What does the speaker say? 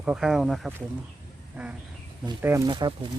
คร่าวๆนะครับผม หนึ่งแต้มนะครับผม